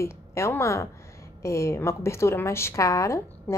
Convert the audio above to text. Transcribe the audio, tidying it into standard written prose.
É uma cobertura mais cara, né?